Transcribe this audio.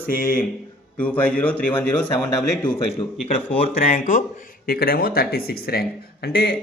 Same 250 310 788 252. ఇక్కడ fourth rank, ఇక్కడేమో 36th rank. అంటే.